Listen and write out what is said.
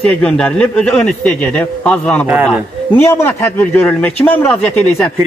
Göndərilib, özü ön hissəyə gedib, hazırlanıb orada. Niyə buna tədbir görülmür? Kimə müraciət eləyirsən?